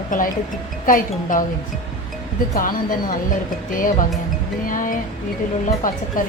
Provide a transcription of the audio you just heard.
ആയിട്ട് തിക്കായിട്ടുണ്ടാവുകയും ചെയ്യും. ഇത് കാണാൻ തന്നെ നല്ലൊരു പ്രത്യേക ഭംഗിയാണ്. ഇത് ഞാൻ വീട്ടിലുള്ള പച്ചക്കറി.